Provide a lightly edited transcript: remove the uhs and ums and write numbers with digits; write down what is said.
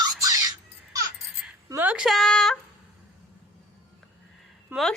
Moksha.